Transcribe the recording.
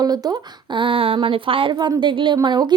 বলো তো, মানে ফায়ার পান দেখলে মানে ও।